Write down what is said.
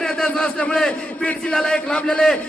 असल्यामुळे बीड जिल्ह्याला एक लाभलेले.